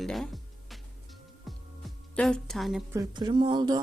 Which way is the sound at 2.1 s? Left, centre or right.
Centre.